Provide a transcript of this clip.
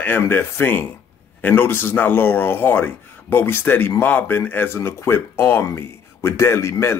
Am that fiend. And no, this is not Laurel and Hardy, but we steady mobbing as an equipped army with deadly melee.